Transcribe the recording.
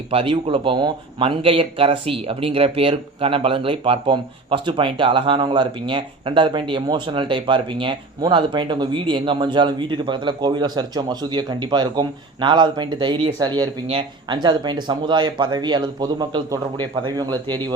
பதிவுக்குள்ளே போவோம். மங்கையர்க்கரசி அப்படிங்கிற பேருக்கான பலன்களை பார்ப்போம். ஃபஸ்ட்டு பாயிண்ட்டு அழகானவங்களாக இருப்பீங்க. ரெண்டாவது பாயிண்ட் எமோஷனல் டைப்பாக இருப்பீங்க. மூணாவது பாயிண்ட் உங்கள் வீடு எங்கே அமைஞ்சாலும் வீட்டுக்கு பக்கத்தில் கோவிலோ சர்ச்சோ மசூதியோ கண்டிப்பாக இருக்கும். நாலாவது பாயிண்ட் தைரியசாலியாக இருப்பீங்க. அஞ்சாவது பாயிண்ட் சமுதாய பதவி அல்லது பொதுமக்கள் தொடர்புடைய பதவி உங்களை தேடி.